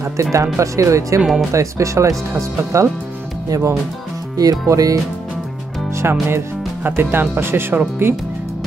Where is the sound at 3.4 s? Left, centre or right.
Right.